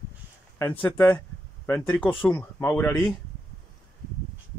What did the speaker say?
Ensete ventricosum maurelii.